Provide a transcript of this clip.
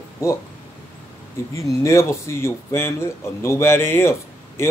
Fuck. If you never see your family or nobody else.